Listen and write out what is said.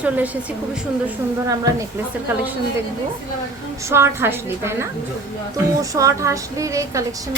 চলে এসেছি, খুবই সুন্দর সুন্দর আমরা নেকলেসের কালেকশন দেখব। শর্ট হাসলি, তাই না? তো শর্ট হাসলির এই কালেকশন।